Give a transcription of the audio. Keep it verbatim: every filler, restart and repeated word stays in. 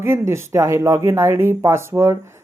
In दिसते आहे. Log in I D, password.